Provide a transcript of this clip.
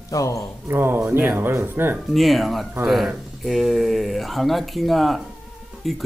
ああ、2円上がるんですね。 2円上がって、はがきがいく